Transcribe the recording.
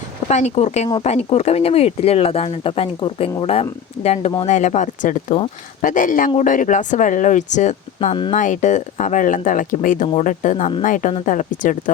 അപ്പോൾ പനിക്കൂർക്ക പിന്നെ വീട്ടിലുള്ളതാണ് കേട്ടോ. പനിക്കൂർക്കയും കൂടെ 2-3 ഇല പറിച്ചെടുത്തു. അപ്പോൾ ഇതെല്ലാം കൂടെ ഒരു ഗ്ലാസ് വെള്ളം ഒഴിച്ച് നന്നായിട്ട് ആ വെള്ളം തിളയ്ക്കുമ്പോൾ ഇതും കൂടെ ഇട്ട് നന്നായിട്ടൊന്ന് തിളപ്പിച്ചെടുത്തു.